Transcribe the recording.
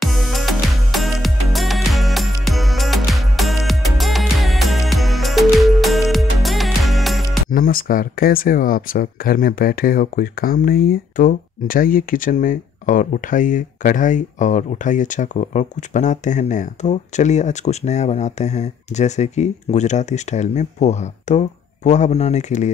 नमस्कार, कैसे हो आप सब? घर में बैठे हो, कोई काम नहीं है तो जाइए किचन में और उठाइए कढ़ाई और उठाइए चाकू और कुछ बनाते हैं नया। तो चलिए आज कुछ नया बनाते हैं, जैसे कि गुजराती स्टाइल में पोहा। तो पोहा बनाने के लिए।